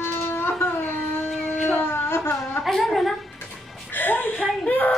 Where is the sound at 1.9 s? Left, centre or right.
Left.